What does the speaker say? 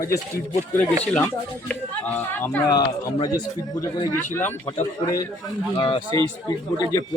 যে speed boat করে গেছিলাম, আমরা যে স্পিড বোটে করে গেছিলাম, হঠাৎ করে সেই স্পিড বোটে যে